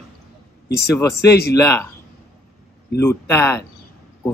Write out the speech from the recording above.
E se vocês lá lutar com